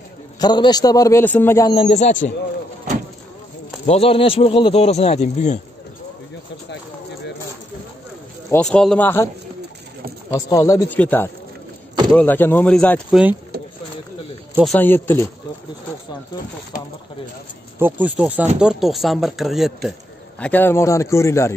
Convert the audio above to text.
45 ta bor beli sinmaganidan desachi. Bozor necha pul qildi, to'g'risini ayting bugun. Bugun 48 ga bermadik. Oz qoldimi axir? Oz qoldi, bitib ketadi. Bo'ldi aka, nomeringizni aytib qo'ying. 97lik. 97lik. 994 91 47. 994 91 47. Akalar, mashinani ko'ringlar.